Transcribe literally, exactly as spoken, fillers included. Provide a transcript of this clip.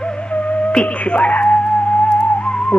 పిచ్చివాడా.